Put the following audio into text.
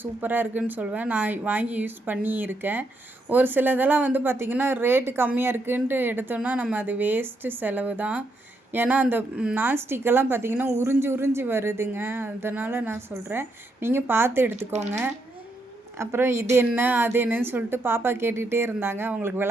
சூப்பராக இருக்குதுன்னு சொல்லுவேன். நான் வாங்கி யூஸ் பண்ணியிருக்கேன். ஒரு சிலதெல்லாம் வந்து பார்த்திங்கன்னா ரேட்டு கம்மியாக இருக்குன்ட்டு எடுத்தோம்னா நம்ம அது வேஸ்ட்டு செலவு தான். ஏன்னா அந்த நான்ஸ்டிக்கெல்லாம் பார்த்திங்கன்னா உறிஞ்சி உறிஞ்சி வருதுங்க. அதனால் நான் சொல்கிறேன், நீங்கள் பார்த்து எடுத்துக்கோங்க. அப்புறம் இது என்ன அது என்னன்னு சொல்லிட்டு பாப்பா கேட்டுக்கிட்டே இருந்தாங்க. அவங்களுக்கு.